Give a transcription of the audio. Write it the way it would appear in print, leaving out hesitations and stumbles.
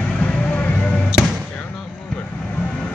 Okay, I'm not moving.